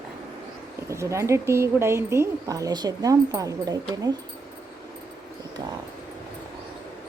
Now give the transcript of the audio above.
ఇక చూడండి, టీ కూడా అయింది. పాలు వేసేద్దాం. పాలు కూడా అయిపోయినాయి. ఇక.